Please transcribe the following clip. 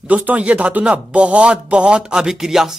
दोस्तों ये धातु ना बहुत बहुत अभिक्रियाशील।